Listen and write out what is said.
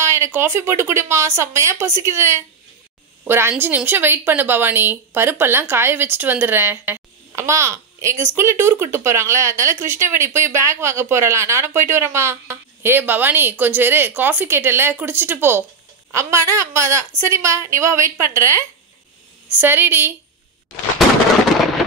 எனக்கு காஃபி போட்டு குடிமா, செம்மையா பசிக்குது. ஒரு 5 நிமிஷம் வெயிட் பண்ணு பவானி, பருப்பெல்லாம் காய வச்சுட்டு வந்துடுறேன். அம்மா, எங்க ஸ்கூல்ல டூர் கூட்டு போறாங்களே, அதனால கிருஷ்ணவேணி போய் பேக் வாங்க போறலாம், நானும் போயிட்டு வரேம்மா. ஏ பவானி, கொஞ்சம் இரு, காஃபி கேட்டல, குடிச்சிட்டு போ. அம்மானா அம்மா தான். சரிம்மா, நீ வா, வெயிட் பண்றேன். சரிடி.